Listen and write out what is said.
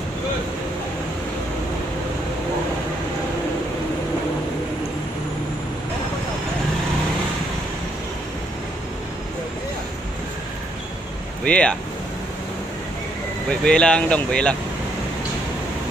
Buye ah. Buye lang dong, buye lang.